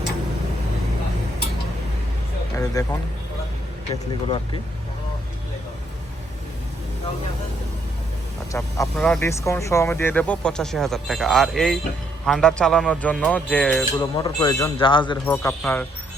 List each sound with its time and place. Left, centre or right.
2.8 s speech: centre
8.5 s speech: centre
15.3 s speech: centre